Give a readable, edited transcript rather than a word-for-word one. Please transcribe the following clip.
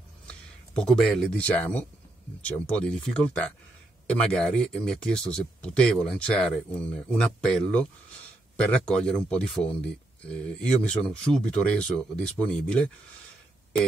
Poco belle, diciamo, c'è un po' di difficoltà e magari mi ha chiesto se potevo lanciare un appello per raccogliere un po' di fondi. Io mi sono subito reso disponibile.